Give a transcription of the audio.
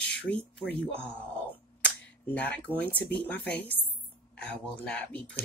Treat for you all. Not going to beat my face. I will not be putting